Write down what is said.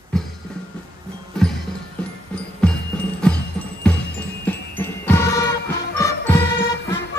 (no speech)